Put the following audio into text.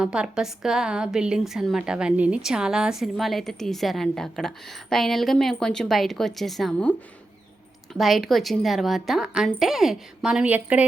పర్పస్గా buildings అనమాట అవన్నీ. చాలా సినిమాలు అయితే తీశారంట అక్కడ. ఫైనల్గా మేము కొంచెం బయటకు వచ్చేసాము. బయటకు వచ్చిన తర్వాత అంటే మనం ఎక్కడైతే.